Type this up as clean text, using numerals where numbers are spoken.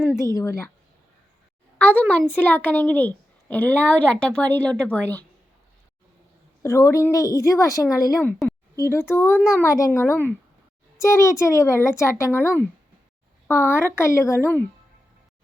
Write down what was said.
തീരൂല. അത് മനസ്സിലാക്കണമെങ്കിലേ എല്ലാവരും അട്ടപ്പാടിയിലോട്ട് പോരെ. റോഡിന്റെ ഇരുവശങ്ങളിലും ഇടതൂർന്ന മരങ്ങളും ചെറിയ ചെറിയ വെള്ളച്ചാട്ടങ്ങളും പാറക്കല്ലുകളും.